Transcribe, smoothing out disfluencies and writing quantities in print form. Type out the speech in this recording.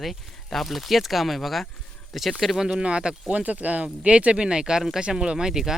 आहे. तर आपलं तेच काम आहे बघा. तर शेतकरी बंधूंनो, आता कोणतंच द्यायचं बी नाही, कारण कशामुळं माहिती का?